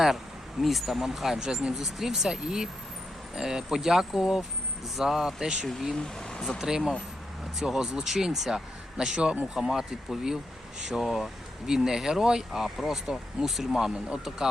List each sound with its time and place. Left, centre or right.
0.6 s speech: centre
5.9 s speech: centre
6.6 s speech: centre